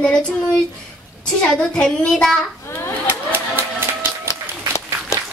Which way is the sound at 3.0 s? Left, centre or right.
Right.